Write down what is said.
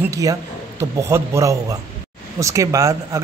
किया तो बहुत बुरा होगा। उसके बाद।